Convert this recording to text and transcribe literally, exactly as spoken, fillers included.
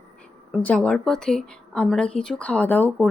যাওয়ার পথে আমরা কিছু খাওয়া দাওয়াও।